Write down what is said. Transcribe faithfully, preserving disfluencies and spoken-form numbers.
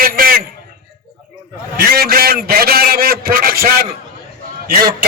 Management. You don't bother about production. You.